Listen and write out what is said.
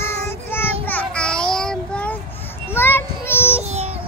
I am bird. More please.